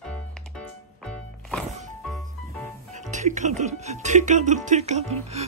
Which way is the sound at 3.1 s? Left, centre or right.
Centre.